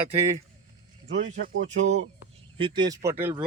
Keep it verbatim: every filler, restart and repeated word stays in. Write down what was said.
સાથે જોઈ શકો છો હિતેશ પટેલ.